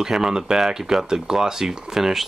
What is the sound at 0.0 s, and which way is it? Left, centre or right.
Speech, centre.